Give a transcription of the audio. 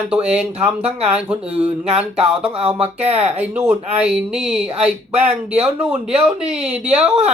ตัวเองทำทั้งงานคนอื่น งานเก่าต้องเอามาแก้ไอ้นู่นไอ้นี่ ไอ้แป้งเดี๋ยวนู่นเดี๋ยวนี่ เดี๋ยว